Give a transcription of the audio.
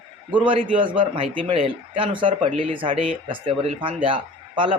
गुरुवारी दिवसभर माहिती मिळेल त्यानुसार पडलेली झाडे, रस्त्यावरील फांद्या, पाला.